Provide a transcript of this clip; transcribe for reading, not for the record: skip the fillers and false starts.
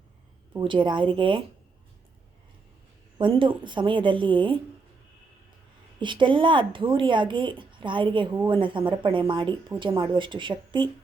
ಪೂಜೆ ರಾಯರಿಗೆ. ಒಂದು ಸಮಯದಲ್ಲಿ ಇಷ್ಟೆಲ್ಲ ಅದ್ಧೂರಿಯಾಗಿ ರಾಯರಿಗೆ ಹೂವನ್ನು ಸಮರ್ಪಣೆ ಮಾಡಿ ಪೂಜೆ ಮಾಡುವಷ್ಟು ಶಕ್ತಿ.